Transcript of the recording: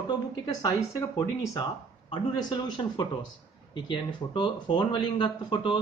Photo book එක size එක පොඩි නිසා අඩු රෙසලූෂන් ෆොටෝස්, ඒ කියන්නේ ෆෝන් වලින් ගත්ත ෆොටෝස්.